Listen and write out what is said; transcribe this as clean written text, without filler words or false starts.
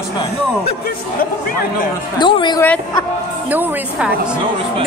No. There's no beer there. No regret, no respect. No respect.